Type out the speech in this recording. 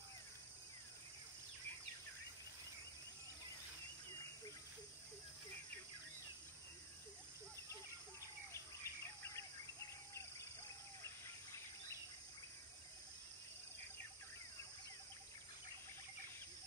(no speech)